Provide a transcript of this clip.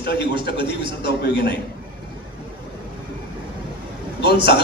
ही गोष्ट कधी विसरता उपयोगी नाही. दोन चांगल्या.